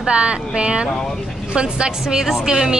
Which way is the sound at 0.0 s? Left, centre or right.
Right.